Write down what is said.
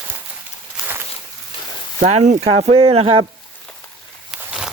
ร้านคาเฟ่นะครับ